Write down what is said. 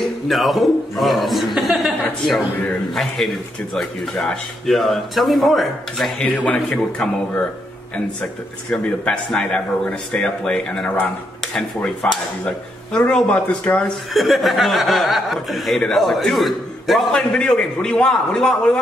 No. Oh. That's so weird. I hated kids like you, Josh. Yeah. Tell me more. Because I hated when a kid would come over and it's like, it's gonna be the best night ever. We're gonna stay up late. And then around 10:45, he's like, I don't know about this, guys. I fucking hated that. I was like, dude, we're all playing video games. What do you want? What do you want? What do you want?